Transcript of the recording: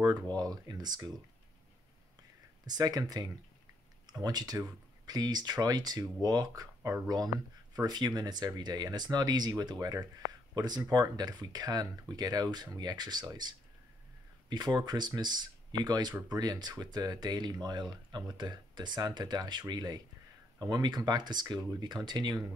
Wordwall in the school. The second thing, I want you to please try to walk or run for a few minutes every day. And it's not easy with the weather, but it's important that if we can, we get out and we exercise. Before Christmas, you guys were brilliant with the Daily Mile and with the Santa Dash Relay. And when we come back to school, we'll be continuing.